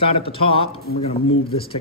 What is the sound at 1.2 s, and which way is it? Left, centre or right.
Speech, left.